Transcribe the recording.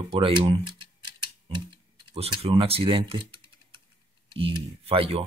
Por ahí pues sufrió un accidente y falló.